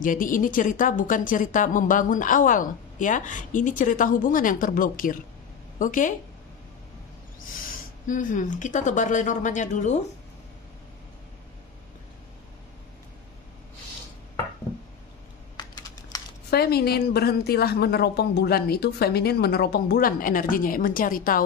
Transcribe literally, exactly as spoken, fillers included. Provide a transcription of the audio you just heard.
Jadi ini cerita bukan cerita membangun awal, ya. Ini cerita hubungan yang terblokir. Oke? Hmm, kita tebar Lenormandnya dulu. Feminin berhentilah meneropong bulan, itu feminin meneropong bulan energinya, mencari tahu.